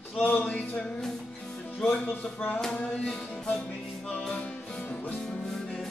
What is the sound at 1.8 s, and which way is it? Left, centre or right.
Speech, centre.